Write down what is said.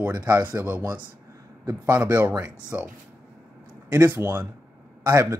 Than Thiago Silva once the final bell rings. So in this one, I have